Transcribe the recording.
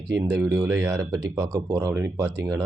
இந்த வீடியோவில் யாரை பற்றி பார்க்க போகிறோம் அப்படின்னு பார்த்தீங்கன்னா,